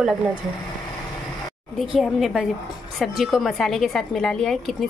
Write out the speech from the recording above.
लगना चाहिए। देखिए हमने सब्जी को मसाले के साथ मिला लिया है, कितनी।